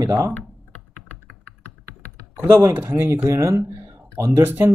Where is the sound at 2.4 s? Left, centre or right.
Right.